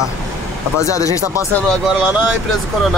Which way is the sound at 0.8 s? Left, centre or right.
Left.